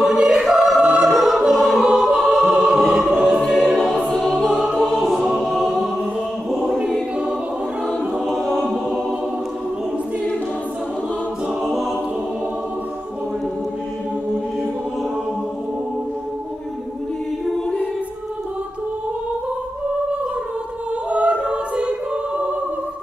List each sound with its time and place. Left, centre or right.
0.0 s choir: centre
1.0 s music: centre
2.0 s choir: centre
3.3 s choir: centre
3.7 s music: centre
4.5 s choir: right
5.4 s choir: centre
6.5 s choir: centre
8.4 s choir: centre
11.6 s choir: centre
21.1 s choir: right